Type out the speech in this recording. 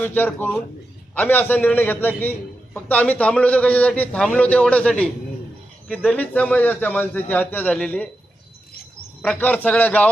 विचार करून आम्ही असा निर्णय घेतला की फक्त आम्ही थांबलो होतो कशासाठी? थांबलो होतो एवढ्यासाठी की दलित समाजाच्या माणसाची हत्या झालेली प्रकार सगळ्या गावात.